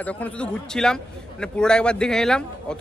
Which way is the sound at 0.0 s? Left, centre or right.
Centre.